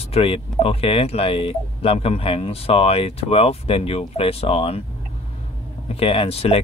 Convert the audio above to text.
Street, okay, like Ramkhamhaeng Soi 12, then you press on, okay, and select.